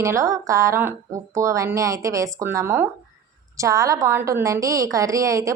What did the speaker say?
దీనిలో కారం, ఉప్పు అవన్నీ అయితే వేసుకుందాము. చాలా బాగుంటుందండి ఈ కర్రీ అయితే.